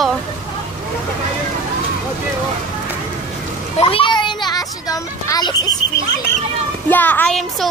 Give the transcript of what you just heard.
When we are in the Astrodome, Alex is freezing. Yeah, I am so